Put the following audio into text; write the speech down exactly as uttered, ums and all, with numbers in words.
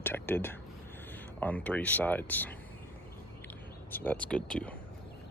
Protected on three sides. So that's good too.